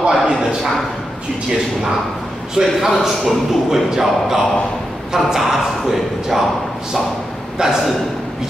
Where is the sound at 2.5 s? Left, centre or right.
Centre.